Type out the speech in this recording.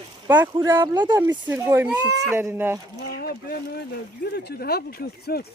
Bak Huri abla da misir koymuş içlerine. Ha ben öyle. Yürü ha bu kız çok.